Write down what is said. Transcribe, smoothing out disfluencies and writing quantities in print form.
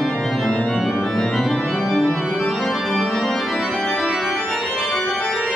(no speech)